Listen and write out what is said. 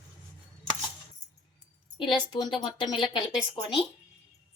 ఇలా స్పూన్తో మొత్తం ఇలా కలిపేసుకొని.